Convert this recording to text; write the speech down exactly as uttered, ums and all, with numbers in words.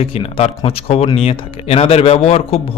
কিনা তার খোঁজ খবর নিয়ে থাকে। এনাদের ব্যবহার খুব।